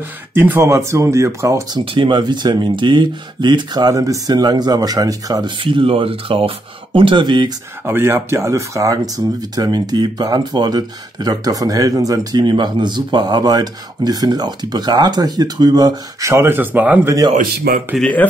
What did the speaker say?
Informationen, die ihr braucht zum Thema Vitamin D. Lädt gerade ein bisschen langsam, wahrscheinlich gerade viele Leute drauf unterwegs, aber ihr habt ja alle Fragen zum Vitamin D beantwortet. Der Dr. von Helden und sein Team, die machen eine super Arbeit und ihr findet auch die Berater hier drüber. Schaut euch das mal an, wenn ihr euch mal PDF